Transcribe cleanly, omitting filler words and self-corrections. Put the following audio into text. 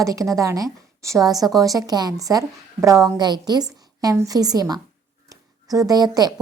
ബാധിക്കുന്നതാണ് ശ്വാസകോശ cancer, bronchitis, emphysema. ഹൃദയത്തെ.